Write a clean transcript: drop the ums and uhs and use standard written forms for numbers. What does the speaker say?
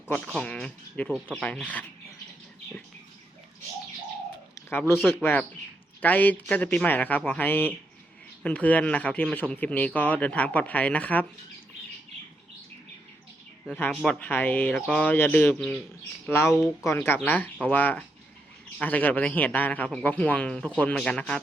กฎของ YouTube ต่อไปนะครับ ครับรู้สึกแบบใกล้ก็จะปีใหม่แล้วครับ ขอให้ เพื่อนๆนะครับ ที่มาชมคลิปนี้ก็เดินทางปลอดภัยนะครับ เดินทางปลอดภัยแล้วก็อย่าดื่ม เหล้าก่อนกลับนะ เพราะว่า อาจจะเกิดอุบัติเหตุได้นะครับ ผมก็ห่วงทุกคนเหมือนกันนะครับ